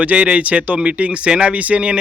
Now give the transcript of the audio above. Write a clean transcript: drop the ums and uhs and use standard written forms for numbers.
યોજાઈ રહી છે, તો મિટિંગ શેના વિશેની અને